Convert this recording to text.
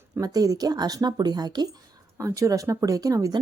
ಮತ್ತು ಇದಕ್ಕೆ ಅರಿಶಿನ ಪುಡಿ ಹಾಕಿ, ಒಂಚೂರು ಅರಿಶಿನ ಪುಡಿ ಹಾಕಿ ನಾವು ಇದನ್ನು.